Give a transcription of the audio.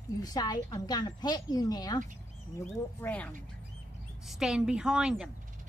You say, I'm going to pat you now, and you walk round. Stand behind him.